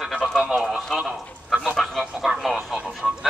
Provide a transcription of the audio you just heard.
Постанову суду, Тернопільського окружного суду, що для